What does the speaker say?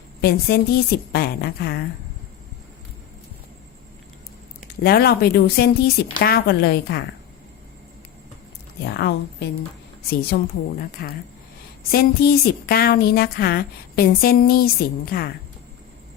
เป็นเส้นที่ 18 นะคะ แล้วเราไปดูเส้นที่ 19 กันเลยค่ะ เดี๋ยวเอาเป็นสีชมพูนะคะ เส้นที่ 19 นี้นะคะ เป็นเส้นหนี้สินค่ะ